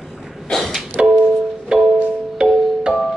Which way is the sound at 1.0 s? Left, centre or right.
Right.